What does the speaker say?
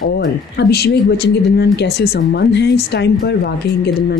और अभिषेक बच्चन के दरमियान कैसे संबंध हैं इस टाइम पर, वाकई इनके दरमियान।